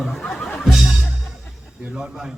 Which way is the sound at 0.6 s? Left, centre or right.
Centre.